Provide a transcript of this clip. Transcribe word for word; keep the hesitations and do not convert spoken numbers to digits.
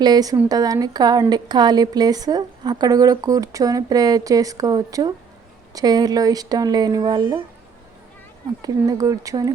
Place ఉంటుందని ఖాళీ place. అక్కడ కూడా కూర్చొని ప్రేయర్ చేసుకోవచ్చు. చైర్లో ఇష్టం లేని వాళ్ళు కింద కూర్చొని.